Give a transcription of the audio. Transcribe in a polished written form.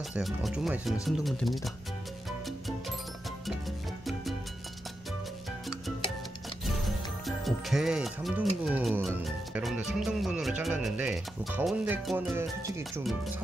잘랐어요. 좀만 있으면 3등분 됩니다. 오케이, 3등분. 여러분들 3등분으로 잘랐는데 가운데 거는 솔직히 좀.